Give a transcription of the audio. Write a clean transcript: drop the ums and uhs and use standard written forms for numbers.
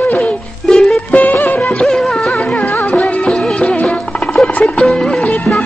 हुई, दिल तेरा दीवाना बन ही गया। कुछ तुमने कहा।